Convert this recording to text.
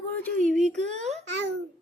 করেছো ইভিকে?